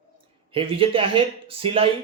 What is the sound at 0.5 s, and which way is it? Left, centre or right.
Speech, centre.